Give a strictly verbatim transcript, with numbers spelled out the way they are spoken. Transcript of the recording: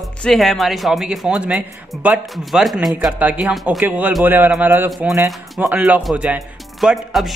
से है हमारे Xiaomi के फ़ोन्स में, बट वर्क नहीं करता कि हम ओके गूगल बोले और हमारा जो फ़ोन है वो अनलॉक हो जाए। बट अब।